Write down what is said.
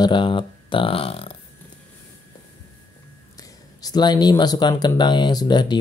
merata. Setelah ini masukkan kentang yang sudah